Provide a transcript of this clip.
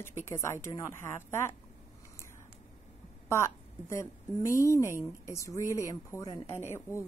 Because I do not have that. But the meaning is really important, and it will